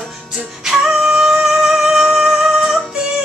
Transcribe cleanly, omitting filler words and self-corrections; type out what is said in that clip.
To help.